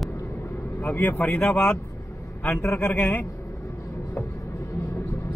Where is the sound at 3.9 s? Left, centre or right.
Left.